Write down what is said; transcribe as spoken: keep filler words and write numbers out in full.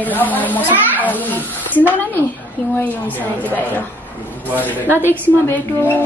मौसम एकछिन होला नि, हिउँै हिउँ छ अहिले बाहिर। ल त एकछिनमा भेटौँ।